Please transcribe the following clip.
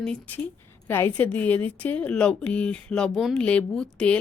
নিচ্ছি। রাইসে দিয়ে দিচ্ছি লবণ, লেবু, তেল।